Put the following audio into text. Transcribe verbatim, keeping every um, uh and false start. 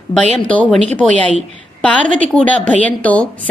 భయంతో వణికిపోయాయి. పార్వతి కూడా భయంతో.